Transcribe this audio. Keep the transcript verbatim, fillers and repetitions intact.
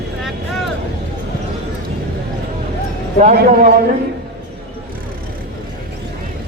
Tractor రావాలి.